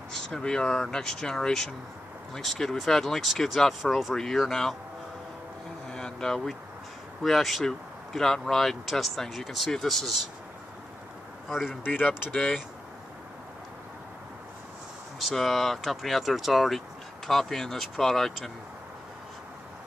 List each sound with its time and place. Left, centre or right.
0.1 s speech: centre
5.9 s vehicle: centre
7.2 s speech: centre
11.4 s a man's voice: centre
11.8 s speech: left
12.3 s speech: centre
15.1 s speech: centre